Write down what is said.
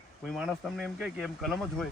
કોઈ માણસ તમને એમ કહે કે એમ કલમ જ હોય.